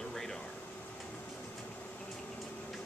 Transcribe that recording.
Radar.